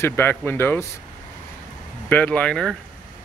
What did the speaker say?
Back windows, bed liner.